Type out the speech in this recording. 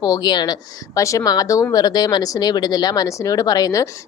പോവുകയാണ്. പക്ഷെ മാധവും വെറുതെ മനസ്സിനെ വിടുന്നില്ല. മനസ്സിനോട് പറയുന്നു,